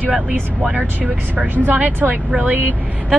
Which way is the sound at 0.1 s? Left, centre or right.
Right.